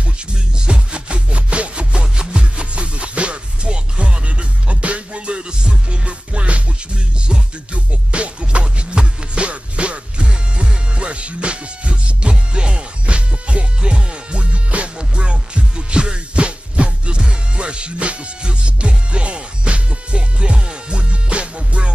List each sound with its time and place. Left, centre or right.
0.0 s music: right